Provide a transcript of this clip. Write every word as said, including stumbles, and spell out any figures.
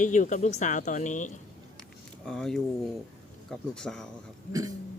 อยู่กับลูกสาวตอนนี้ อ๋ออยู่กับลูกสาวครับ